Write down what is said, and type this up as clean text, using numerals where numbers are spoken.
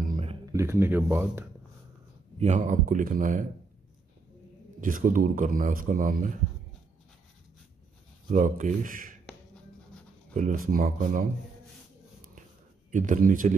में लिखने के बाद यहाँ आपको लिखना है जिसको दूर करना है उसका नाम है राकेश, पहले उस माँ का नाम, इधर नीचे।